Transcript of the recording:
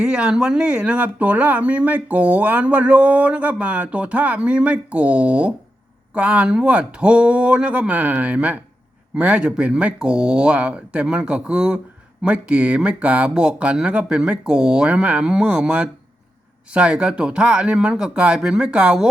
อ่านว่านินะครับ ตั๋วละมีไม้โก๋ อ่านว่าโลนะครับ ตั๋วทะมีไม้โก๋ ก็อ่านว่าโทนะครับ หันก่อ แม้จะเป๋นไม้โก๋อะ แต่มันก็คือไม้เก๋ไม้ก๋าบวกกั๋นนะครับ เป๋นไม้โก๋ หันก่อ เมื่อมาใส่กับตั๋วทะนี่มันก็ก๋ายเป๋นไม้ก๋าโว